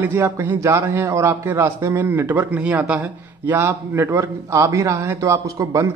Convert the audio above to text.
लीजिए आप कहीं जा रहे हैं और आपके रास्ते में नेटवर्क नहीं आता है या आप नेटवर्क आ भी रहा है तो आप उसको बंद।